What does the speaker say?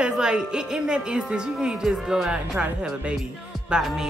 It's like, in that instance, you can't just go out and try to have a baby by a man.